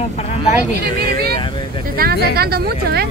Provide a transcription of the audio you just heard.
Mire, mire, mire. Se están acercando mucho, ¿eh?